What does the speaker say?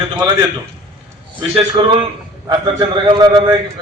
तुम्हाला देतो. विशेष करून आता चंद्रकांत दादांना एक.